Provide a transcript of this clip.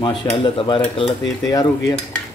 माशाअल्लाह तबारक अल्लाह, तो ये तैयार हो गया।